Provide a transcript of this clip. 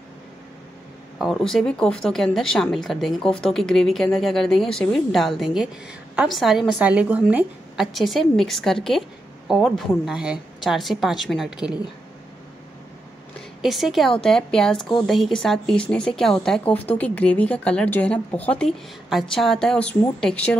और उसे भी कोफ्तों के अंदर शामिल कर देंगे। कोफ्तों की ग्रेवी के अंदर क्या कर देंगे, उसे भी डाल देंगे। अब सारे मसाले को हमने अच्छे से मिक्स करके और भूनना है 4 से 5 मिनट के लिए। इससे क्या होता है, प्याज को दही के साथ पीसने से क्या होता है, कोफ्तों की ग्रेवी का कलर जो है ना बहुत ही अच्छा आता है और स्मूथ टेक्सचर।